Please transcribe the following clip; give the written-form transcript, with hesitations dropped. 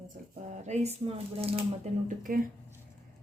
ಸ್ವಲ್ಪ ರೈಸ್ ಮಾಡಿಬಿಡೋಣ ಮಧ್ಯಾಹ್ನ ಊಟಕ್ಕೆ.